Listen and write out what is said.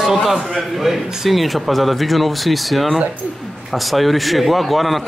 Então tá. Seguinte, rapaziada, vídeo novo se iniciando. A Sayuri chegou agora na